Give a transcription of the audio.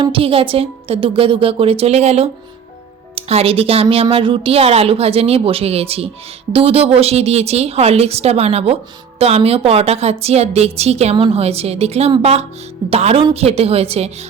ঠিক আছে। তো দুগ্গা দুগ্গা করে চলে গেল। আর এদিকে আমি আমার রুটি আর আলু ভাজা নিয়ে বসে গেছি, দুধও বসিয়ে দিয়েছি, হরলিক্সটা বানাবো। তো আমিও পরোটা খাচ্ছি আর দেখছি কেমন হয়েছে। দেখলাম বাহ, দারুণ খেতে হয়েছে।